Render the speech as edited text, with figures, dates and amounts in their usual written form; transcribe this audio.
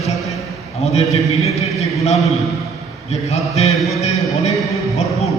সাথে আমাদের যে মিলেটের যে গুণাবলী, যে খাদ্যের মধ্যে অনেক ভরপুর।